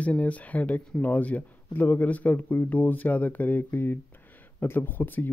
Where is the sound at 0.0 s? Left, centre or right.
Left.